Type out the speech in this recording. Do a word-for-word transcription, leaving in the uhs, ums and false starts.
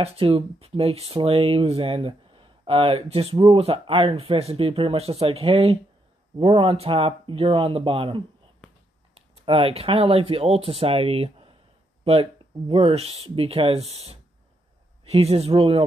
To make slaves and uh, just rule with an iron fist and be pretty much just like, hey, we're on top, you're on the bottom. Uh, kind of like the old society, but worse because he's just ruling over.